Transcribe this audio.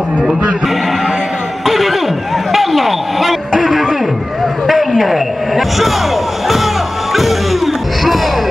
Kudugu Bello. Kudugu Bello.